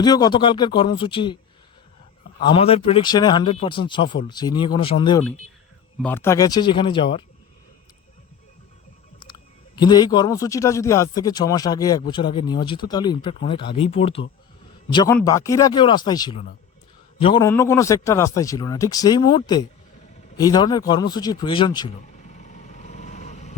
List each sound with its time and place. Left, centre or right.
0.0 s speech: centre
2.4 s speech: centre
9.7 s speech: centre
20.3 s a sound: centre